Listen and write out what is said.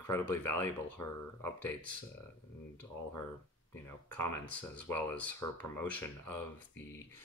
Incredibly valuable, her updates and all her, comments, as well as her promotion of the